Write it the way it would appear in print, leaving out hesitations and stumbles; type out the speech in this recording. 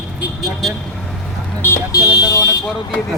দেখেন আপনার গ্যাস সিলিন্ডারও অনেক বড় দিয়ে দিচ্ছে।